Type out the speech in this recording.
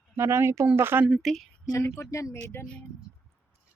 Marami pong bakante. Sa likod niyan, Medan na yan.